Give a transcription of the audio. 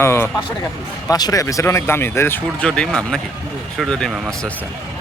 ও। 500 টাকা পিস। 500 টাকা পিস, এটা অনেক দামি। সূর্য ডিম আম নাকি? সূর্য ডিম আম, আচ্ছা আচ্ছা।